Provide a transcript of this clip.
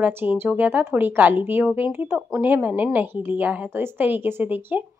Change हो गया था, थोड़ी काली भी हो गई थी, तो उन्हें मैंने नहीं लिया है। तो इस तरीके से देखिए।